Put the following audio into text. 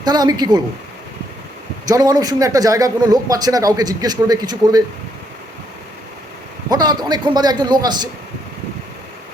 তাহলে আমি কী করব? জনমানব শূন্য একটা জায়গা, কোনো লোক পাচ্ছে না, কাউকে জিজ্ঞেস করবে, কিছু করবে। হঠাৎ অনেকক্ষণ বাদে একজন লোক আসছে।